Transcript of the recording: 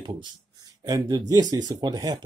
And this is what happened.